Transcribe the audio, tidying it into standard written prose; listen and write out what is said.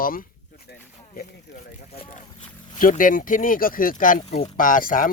อม จุดเด่นที่นี่ก็คือการปลูกป่า